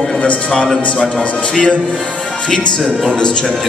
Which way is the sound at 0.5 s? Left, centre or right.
Centre.